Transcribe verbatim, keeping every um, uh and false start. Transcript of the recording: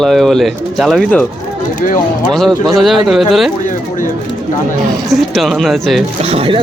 চালাবে বলে, চালাবি তো? বসা বসা যাবে তো ভেতরে? টান আছে।